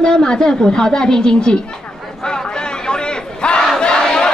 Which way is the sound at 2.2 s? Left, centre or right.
Left.